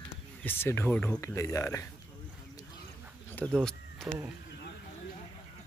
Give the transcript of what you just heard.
इससे ढो ढो के ले जा रहे हैं। तो दोस्तों।